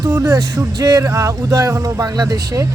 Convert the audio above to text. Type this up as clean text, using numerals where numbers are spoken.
নতুন সূর্যের উদয় হলো বাংলাদেশে।